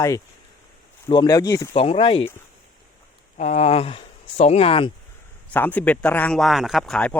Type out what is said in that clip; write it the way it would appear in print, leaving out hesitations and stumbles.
รวมแล้ว 22 ไร่2 งาน 31 ตารางวานะครับ ขายพ